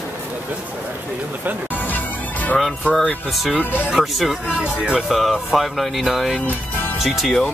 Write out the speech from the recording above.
We're on Ferrari Pursuit with a 599 GTO.